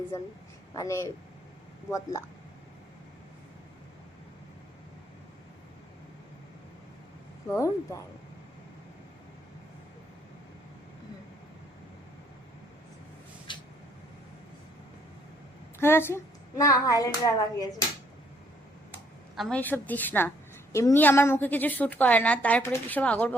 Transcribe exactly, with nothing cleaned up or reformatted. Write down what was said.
মানে বদলা। বল ব্যাং। হয়ে গেছে? না, হাইলাইটার বাকি আছে। আমার এসব দিস না, এমনি আমার মুখে কিছু স্যুট করে না, তারপরে কি সব আগর।